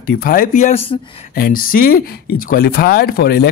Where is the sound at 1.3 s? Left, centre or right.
Left.